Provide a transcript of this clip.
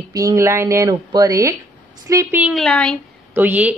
Sleeping line and ऊपर एक sleeping line. तो ये।